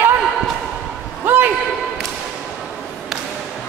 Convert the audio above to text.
Mulai.